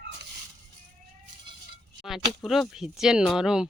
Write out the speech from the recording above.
মাটি পুরো ভিজে নরম।